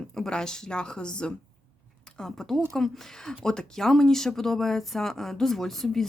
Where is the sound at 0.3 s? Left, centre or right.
Centre.